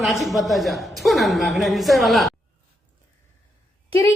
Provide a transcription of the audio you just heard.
ನಾಚಿಕ್ ಬರ್ತಾ ಇದ್ಯಾ? ಥೂ, ನನ್ನ ಮಗನೇ, ನಿಲ್ಸೇವಲ್ಲ.